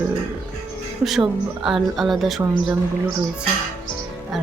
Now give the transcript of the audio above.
সব আলাদা সরঞ্জামগুলো রয়েছে। আর।